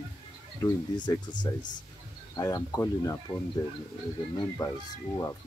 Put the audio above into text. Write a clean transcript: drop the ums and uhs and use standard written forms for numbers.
Doing this exercise, I am calling upon the members who have